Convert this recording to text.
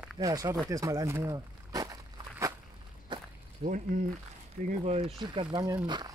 Ja, schaut euch das mal an hier. Hier unten gegenüber Stuttgart-Wangen.